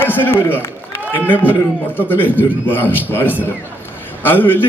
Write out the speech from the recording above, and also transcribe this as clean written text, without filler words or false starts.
Parcel വരിക, എന്നെ പോലെ ഒരു മൊത്തത്തിലെ ഒരു പാഴ്സൽ. അത് വലിയ.